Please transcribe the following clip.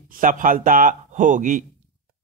सफलता होगी।